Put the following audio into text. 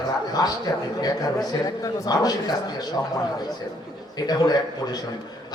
লাস্টে আপনি বেকার হয়েছেন, মানুষের কাছ থেকে সম্মান হারাইছেন। এটা হলো এক পজিশন।